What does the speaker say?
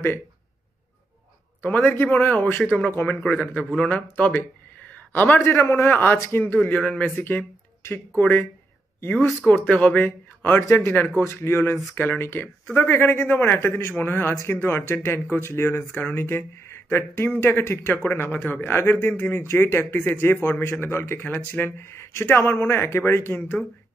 তোমাদের কি মনে হয় অবশ্যই তোমরা কমেন্ট করে জানাতে ভুলো না। তবে আমার যেটা মনে হয়, আজ কিন্তু লিওনেল মেসিকে ঠিক করে ইউজ করতে হবে আর্জেন্টিনার কোচ লিওনেল স্ক্যালোনিকে। তো দেখো, এখানে কিন্তু আমার একটা জিনিস মনে হয়, আজ কিন্তু আর্জেন্টাইন কোচ লিওনেল স্ক্যালোনিকে তার টিমটাকে ঠিকঠাক করে নামাতে হবে। আগের দিন তিনি যে ট্যাকটিসে যে ফরমেশনে দলকে খেলাচ্ছিলেন সেটা আমার মনে হয় একেবারেই কিন্তু